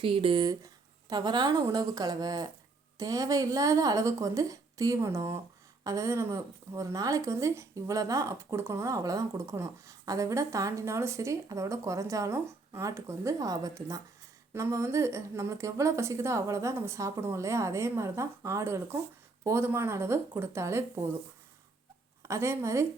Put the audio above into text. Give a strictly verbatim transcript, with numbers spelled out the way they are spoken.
Feed, தவறான உணவு கலவை, தேவையில்லாத அளவுக்கு வந்து தீவனம். அதாவது நம்ம ஒரு நாளைக்கு வந்து இவ்வளோ தான் கொடுக்கணுன்னா அவ்வளோ தான் கொடுக்கணும். அதை விட தாண்டினாலும் சரி, அதை விட குறைஞ்சாலும் ஆட்டுக்கு வந்து ஆபத்து தான். நம்ம வந்து நம்மளுக்கு எவ்வளோ பசிக்குதோ அவ்வளோ தான் நம்ம சாப்பிடுவோம் இல்லையா? அதே மாதிரி தான் ஆடுகளுக்கும் போதுமான அளவு கொடுத்தாலே போதும். அதே மாதிரி.